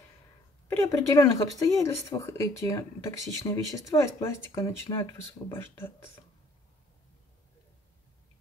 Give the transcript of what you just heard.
При определенных обстоятельствах эти токсичные вещества из пластика начинают высвобождаться.